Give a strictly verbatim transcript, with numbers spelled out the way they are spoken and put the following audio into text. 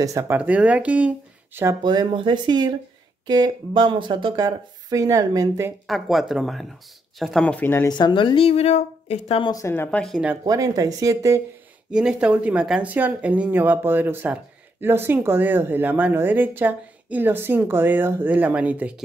Entonces, a partir de aquí ya podemos decir que vamos a tocar finalmente a cuatro manos. Ya estamos finalizando el libro, estamos en la página cuarenta y siete y en esta última canción el niño va a poder usar los cinco dedos de la mano derecha y los cinco dedos de la manito izquierda.